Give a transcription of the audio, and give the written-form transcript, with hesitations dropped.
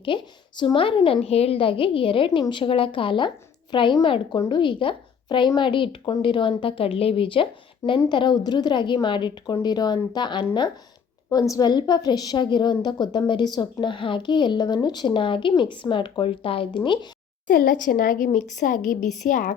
ಸುಮಾರು ನಾನು ಹೇಳ್ದಾಗೆ 2 ನಿಮಿಷಗಳ ಕಾಲ ಫ್ರೈ ಮಾಡಿಕೊಂಡು, ಈಗ ಫ್ರೈ ಮಾಡಿ ಇಟ್ಕೊಂಡಿರೋ ಅಂಥ ಕಡಲೆ ಬೀಜ, ನಂತರ ಉದುರುದ್ರಾಗಿ ಮಾಡಿಟ್ಕೊಂಡಿರೋ ಅಂಥ ಅನ್ನ, ಒಂದು ಸ್ವಲ್ಪ ಫ್ರೆಶ್ ಆಗಿರೋ ಅಂಥ ಕೊತ್ತಂಬರಿ ಸೊಪ್ಪನ್ನ ಹಾಕಿ ಎಲ್ಲವನ್ನು ಚೆನ್ನಾಗಿ ಮಿಕ್ಸ್ ಮಾಡ್ಕೊಳ್ತಾ ಇದ್ದೀನಿ. ಎಲ್ಲ ಚೆನ್ನಾಗಿ ಮಿಕ್ಸ್ ಆಗಿ ಬಿಸಿ.